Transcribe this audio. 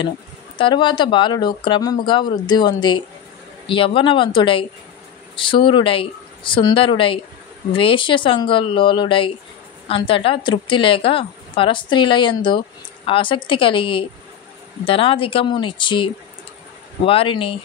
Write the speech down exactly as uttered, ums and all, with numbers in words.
తరువాత బాలుడు క్రమముగా వృద్ధి పొంది యౌవనవంతుడై శూరుడై సుందరుడై వేశ్యాసంగలోలుడై అంతట తృప్తి లేక పరస్త్రీలయందు ఆసక్తి కలిగి ధనాధికమునిచ్చి వారిని.